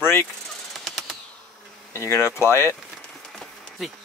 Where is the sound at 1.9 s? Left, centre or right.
Left.